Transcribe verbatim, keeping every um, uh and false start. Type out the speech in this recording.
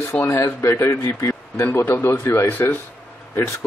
This phone has better G P U than both of those devices. It's